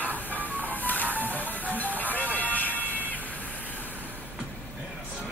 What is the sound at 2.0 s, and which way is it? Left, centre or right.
Vehicle, left.